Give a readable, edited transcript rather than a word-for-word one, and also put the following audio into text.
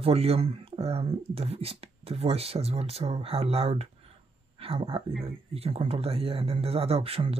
Volume, the voice as well, so how loud, how you know, you can control that here. And then there's other options.